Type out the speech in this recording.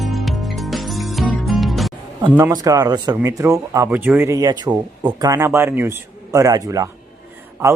નમસ્કાર દર્શક મિત્રો, આપ જોઈ રહ્યા છો કાનાબાર ન્યૂઝ રાજુલા.